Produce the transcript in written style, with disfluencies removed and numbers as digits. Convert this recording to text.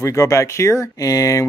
We go back here and